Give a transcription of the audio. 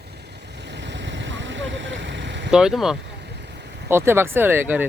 Doydu mu? Oltaya baksana oraya garip.